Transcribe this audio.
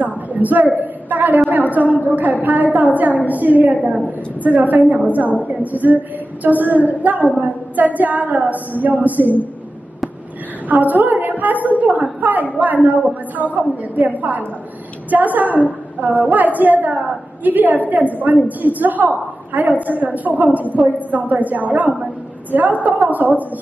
照片，所以大概2秒钟就可以拍到这样一系列的这个飞鸟的照片，其实就是让我们增加了实用性。好，除了连拍速度很快以外呢，我们操控也变快了，加上外接的 EVF 电子观景器之后，还有支援触控及拖曳自动对焦，让我们只要动动手指。